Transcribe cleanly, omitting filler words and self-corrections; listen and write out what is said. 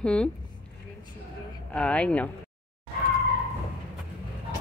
Ay, no.